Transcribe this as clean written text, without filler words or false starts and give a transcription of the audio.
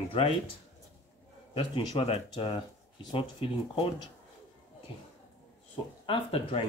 Dry it just to ensure that it's not feeling cold. Okay, so after drying.